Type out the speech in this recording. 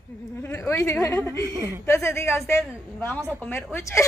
Uy, digo, entonces diga usted, vamos a comer uche.